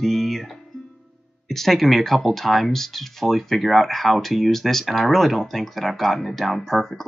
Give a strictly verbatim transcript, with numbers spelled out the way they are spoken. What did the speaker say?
The It's taken me a couple times to fully figure out how to use this, and I really don't think that I've gotten it down perfectly.